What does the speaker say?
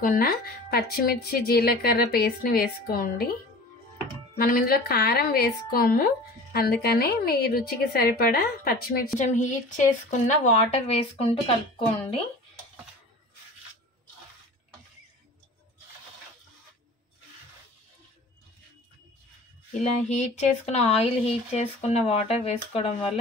పచ్చిమిర్చి జీలకర్ర పేస్ట్ని వేసుకోండి. మనం ఇందులో కారం వేసుకోము, అందుకనే మీ రుచికి సరిపడా పచ్చిమిర్చి కొంచెం హీట్ చేసుకున్న వాటర్ వేసుకుంటూ కలుపుకోండి. ఇలా హీట్ చేసుకున్న ఆయిల్ హీట్ చేసుకున్న వాటర్ వేసుకోవడం వల్ల